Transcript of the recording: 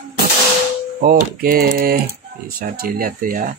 Oke, bisa dilihat tuh ya.